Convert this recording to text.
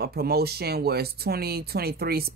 A promotion where it's 2023.